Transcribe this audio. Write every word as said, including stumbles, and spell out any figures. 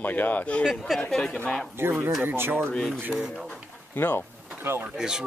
My gosh. There and kind of take a nap. Did you ever drink any chard moonshine? No. Color. It's